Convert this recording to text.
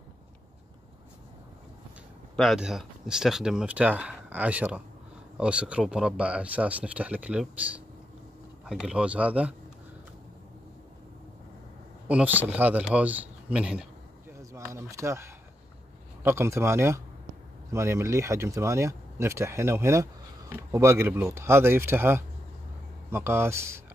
بعدها نستخدم مفتاح 10 أو سكروب مربع على أساس نفتح ال clips حق ال hose هذا، ونفصل هذا ال hose من هنا. جهز معنا مفتاح رقم 8، 8 ملي، حجم 8، نفتح هنا وهنا وباقي البلوط. هذا يفتحه مقاس.